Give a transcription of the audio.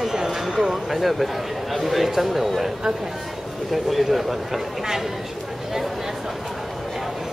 看起来难过。 I know, but we've done all that. Okay. We don't want to do it right in front of the exhibition.